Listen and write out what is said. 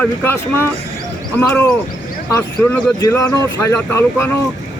વિકાસમાં અમારો આ સુરેન્દ્રનગર જિલ્લાનો, સાયલા તાલુકાનો.